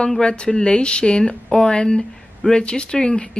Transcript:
Congratulations on registering